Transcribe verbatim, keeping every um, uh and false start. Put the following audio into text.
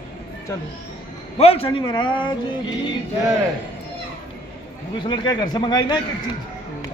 चलो बोल शनि महाराज की जय। इस लड़के घर से मंगाई ना एक एक चीज।